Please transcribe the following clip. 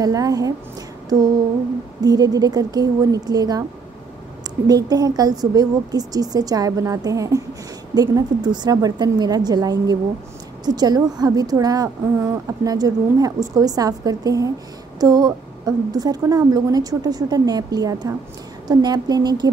जला है तो धीरे धीरे करके ही वो निकलेगा। देखते हैं कल सुबह वो किस चीज़ से चाय बनाते हैं। देखना फिर दूसरा बर्तन मेरा जलाएंगे वो। तो चलो अभी थोड़ा अपना जो रूम है उसको भी साफ़ करते हैं। तो दोपहर को ना हम लोगों ने छोटा छोटा नैप लिया था, तो नैप लेने के